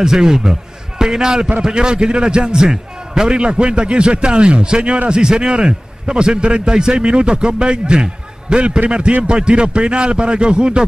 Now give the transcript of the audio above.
El segundo. Penal para Peñarol, que tiene la chance de abrir la cuenta aquí en su estadio. Señoras y señores, estamos en 36 minutos con 20 del primer tiempo. Hay tiro penal para el conjunto.